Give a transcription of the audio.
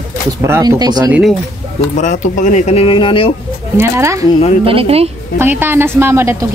Mas barato pa gani ni. Mas barato pa gani kani nang nani oh. Nga nara? Nani. Balik ni. Pangitanas mama datong.